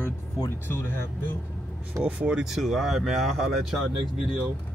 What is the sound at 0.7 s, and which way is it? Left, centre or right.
Speech, left.